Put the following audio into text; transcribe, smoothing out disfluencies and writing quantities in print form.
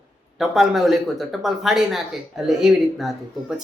ટપાલમાં એવું લખ્યું તો ટપાલ ફાડી નાખે, એટલે એવી રીતના હતું. તો પછી.